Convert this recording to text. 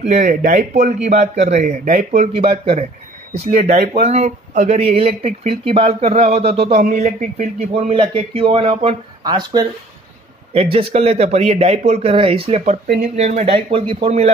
ले रहे, डाइपोल की बात कर रहे हैं, डाइपोल की बात कर रहे हैं। इसलिए डाइपोल में अगर ये इलेक्ट्रिक फील्ड की बात कर रहा होता तो हम इलेक्ट्रिक फील्ड की formula KQ1 upon R square adjust कर लेते, पर ये डाइपोल कर रहा है, इसलिए परपेंडिकुलर में डाइपोल की फॉर्मूला।